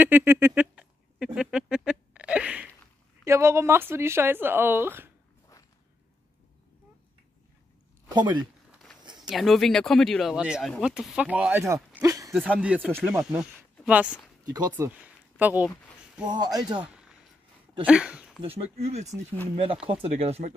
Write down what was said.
Ja, warum machst du die Scheiße auch? Comedy. Ja, nur wegen der Comedy oder was? Nee, Alter. What the fuck? Boah, Alter. Das haben die jetzt verschlimmert, ne? Was? Die Kotze. Warum? Boah, Alter. Das schmeckt übelst nicht mehr nach Kotze, Digga. Das schmeckt